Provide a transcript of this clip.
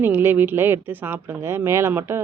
நீங்களே வீட்டில் எடுத்து சாப்பிடுங்க. மேலே மட்டும்.